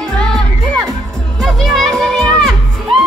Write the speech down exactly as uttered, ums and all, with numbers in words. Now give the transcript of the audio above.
Let's see your hands in the air.